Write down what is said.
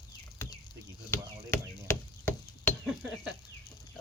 ตะกี้เพิ่นบ่เอาเลยใบเนี่ย